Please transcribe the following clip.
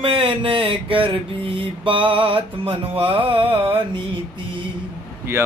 मैंने कर भी बात मनवानी थी। या।